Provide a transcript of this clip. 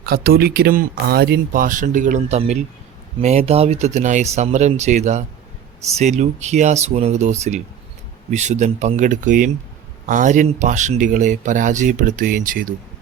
കത്തോലിക്കരും ആര്യൻ പാഷണ്ഡികളും തമ്മിൽ മേധാവിത്വത്തിനായി സമരം ചെയ്ത സെലൂക്യ സൂനഹദോസിൽ വിശുദ്ധൻ പങ്കെടുക്കുകയും ആര്യൻ പാഷണ്ഡികളെ പരാജയപ്പെടുത്തുകയും ചെയ്തു.